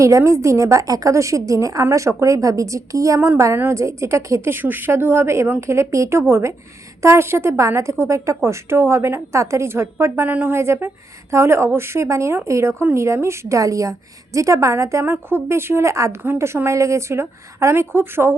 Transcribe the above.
নিরামিষ দিনে বা একাদশীর দিনে আমরা সকলেই ভাবি যে কী এমন বানানো যায় যেটা খেতে সুস্বাদু হবে এবং খেলে পেটও ভরবে, তার সাথে বানাতে খুব একটা কষ্টও হবে না, তাড়াতাড়ি ঝটপট বানানো হয়ে যাবে। তাহলে অবশ্যই বানিয়ে নাও এইরকম নিরামিষ ডালিয়া, যেটা বানাতে আমার খুব বেশি হলে আধ ঘন্টা সময় লেগেছিলো। আর আমি খুব সহজ।